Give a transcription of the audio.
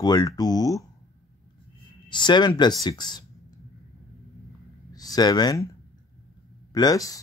Equal to 7 plus 6, 7 plus.